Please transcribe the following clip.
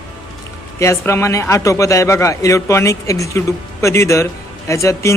त्याचप्रमाणे आठवं पद आहे बघा, इलेक्ट्रॉनिक एक्झिक्युटिव्ह पदवीधर, याच्या तीन.